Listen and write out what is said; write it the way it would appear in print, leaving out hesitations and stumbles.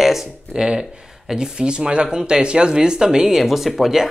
É difícil, mas acontece. E às vezes também você pode errar.